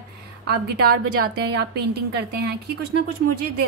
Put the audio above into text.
आप गिटार बजाते हैं या आप पेंटिंग करते हैं, कि कुछ ना कुछ मुझे।